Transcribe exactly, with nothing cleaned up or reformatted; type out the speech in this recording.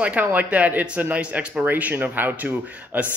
I kind of like that. It's a nice exploration of how to